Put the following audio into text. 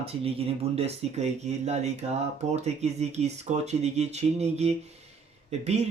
Ligi'ni, Bundesliga Ligi, La Liga, Portekiz Ligi, İskoçya Ligi, Çin Ligi ve bir